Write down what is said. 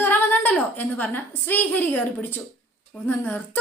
കയറാൻ വന്നുണ്ടല്ലോ എന്ന് പറഞ്ഞ ശ്രീഹരി കയറി പിടിച്ചു. ഒന്ന് നിർത്തു.